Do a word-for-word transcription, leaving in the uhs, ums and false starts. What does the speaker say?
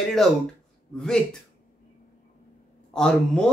Carried out with or more.